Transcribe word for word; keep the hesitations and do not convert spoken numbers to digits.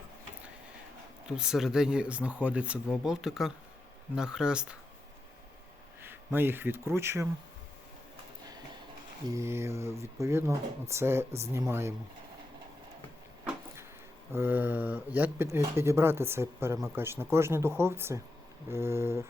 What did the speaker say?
Тут всередині знаходиться два болтика на хрест. Ми їх відкручуємо і, відповідно, це знімаємо. Е, Як підібрати цей перемикач? На кожній духовці е,